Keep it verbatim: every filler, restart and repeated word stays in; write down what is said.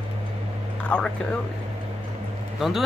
Don't do